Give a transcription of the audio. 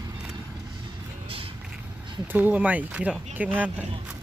ทูมาใหม่อีกพี่น้องเก็บงานให้